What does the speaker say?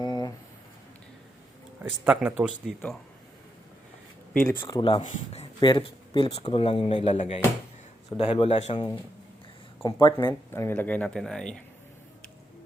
Stock na tools dito. Phillips screw lang. Phillips screw lang yung nailalagay. So dahil wala siyang compartment, ang nilagay natin ay